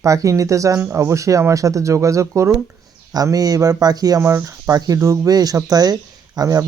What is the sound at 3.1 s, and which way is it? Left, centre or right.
Speech, right.